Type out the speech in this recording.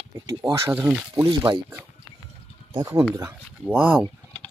একটি অসাধারণ police bike. দেখো বন্ধুরা, ওয়াও।